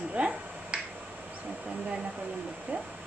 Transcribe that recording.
So தேங்காய் எண்ணெய் கொஞ்சம் விட்டு.